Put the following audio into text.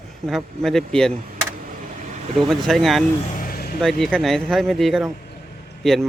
นะครับ ไม่ได้เปลี่ยน ดูมันจะใช้งาน ได้ดีแค่ไหนถ้าใช้ไม่ดีก็ต้อง เปลี่ยน